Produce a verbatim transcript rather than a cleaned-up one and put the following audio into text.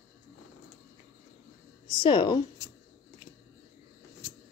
So,